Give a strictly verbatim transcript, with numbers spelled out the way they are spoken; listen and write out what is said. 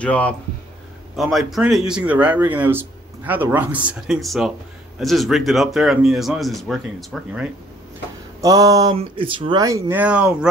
Job. Um, I printed it using the RatRig and I was had the wrong setting, so I just rigged it up there. I mean, as long as it's working, it's working, right? Um, it's right now.